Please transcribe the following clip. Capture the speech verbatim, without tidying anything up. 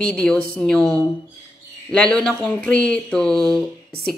Videos nyo. Lalo na kung three to six.